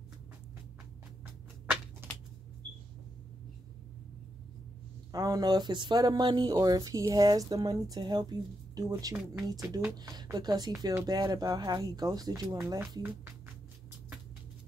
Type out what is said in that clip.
I don't know if it's for the money or if he has the money to help you do what you need to do because he feel bad about how he ghosted you and left you.